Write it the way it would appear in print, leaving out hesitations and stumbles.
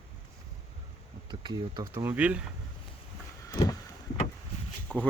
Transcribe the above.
От такий от автомобіль. Кого